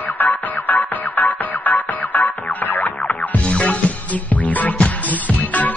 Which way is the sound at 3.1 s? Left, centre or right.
Left.